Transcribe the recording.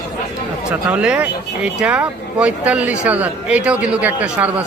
আচ্ছা, তাহলে এটা 45,000। এইটাও কিন্তু একটা সার।